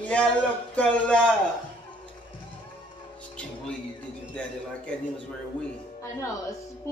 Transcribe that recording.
Yellow color. Just can't believe you did your daddy like that. He was very weird. I know. It's